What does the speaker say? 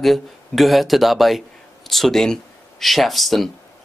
Gehörte dabei zu den schärfsten.